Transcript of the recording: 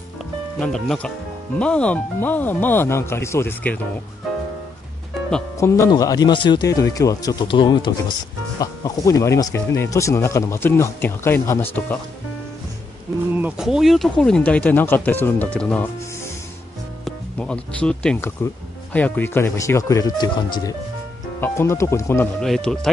なんだろう、なんか、まあまあまあなんかありそうですけれども。まあ、こんなのがありますよ程度で今日はちょっととどめておきます。あ、まあ、ここにもありますけどね、都市の中の祭りの発見、赤いの話とか。まあ、こういうところに大体なかったりするんだけどな。もう通天閣、早く行かねば日が暮れるっていう感じで。あ、こんなとこにこんなのある。